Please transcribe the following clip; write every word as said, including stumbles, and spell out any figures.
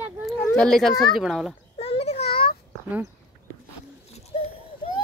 चल ले चल सब्जी बनाओ ला। मम्मी दिखाओ। हम्म।